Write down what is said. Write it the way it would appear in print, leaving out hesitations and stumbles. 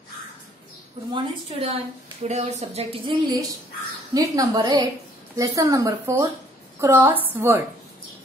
Good morning, student. Today our subject is English. Unit number 8, lesson number 4, crossword.